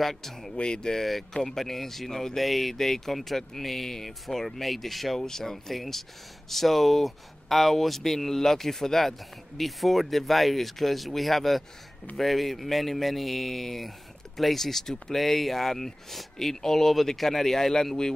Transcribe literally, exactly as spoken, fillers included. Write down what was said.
With the companies, you know, Okay. they they contract me for make the shows and Okay. things. So I was being lucky for that before the virus, because we have a very many many places to play, and in all over the Canary Island we.